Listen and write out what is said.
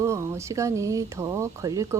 시간이 더 걸릴 것.